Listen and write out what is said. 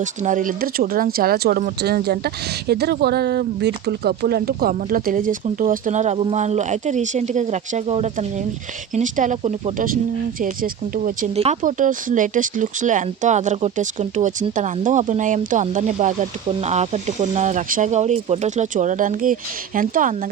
వస్తున్నారు. వీళ్ళిద్దరు చూడడానికి చాలా చూడముచ్చటైన జంట. ఇద్దరు కూడా బ్యూటిఫుల్ కపుల్ అంటూ కామెంట్లో తెలియజేసుకుంటూ వస్తున్నారు అభిమానులు. అయితే రీసెంట్గా రక్షా గౌడ తన ఇన్స్టాలో కొన్ని ఫొటోస్ షేర్ చేసుకుంటూ వచ్చింది. ఆ ఫొటోస్ లేటెస్ట్ లుక్స్లో ఎంతో అదరగొట్టేసుకుంటూ వచ్చింది. తన అందం అభినయంతో అందరినీ బాగా ఆకట్టుకున్న రక్షా గౌడ ఈ ఫొటోస్లో చూడడానికి ఎంతో అందంగా.